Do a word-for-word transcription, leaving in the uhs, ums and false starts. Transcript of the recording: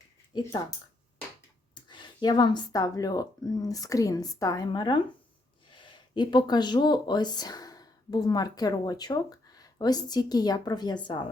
І так, я вам вставлю скрін з таймера і покажу, ось був маркерочок, ось тільки я пров'язала.